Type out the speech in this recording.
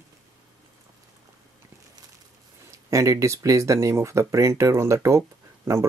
And it displays the name of the printer on the top, number